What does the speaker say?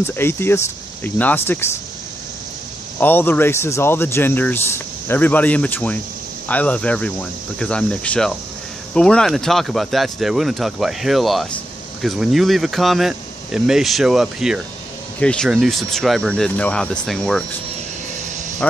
Atheists, agnostics, all the races, all the genders, everybody in between. I love everyone because I'm Nick Shell. But we're not going to talk about that today. We're going to talk about hair loss, because when you leave a comment, it may show up here, in case you're a new subscriber and didn't know how this thing works. All